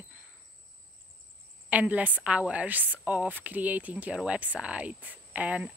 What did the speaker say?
endless hours of creating your website and